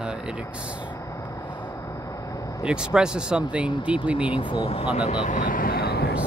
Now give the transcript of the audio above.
It expresses something deeply meaningful on that level, and there's